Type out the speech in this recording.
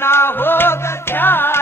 ना होगा।